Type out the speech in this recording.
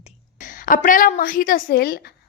आपल्याला माहीत असेल.